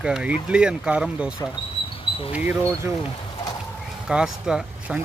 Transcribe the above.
Idli and karam dosa. So ఈరోజు కాస్త Sunday.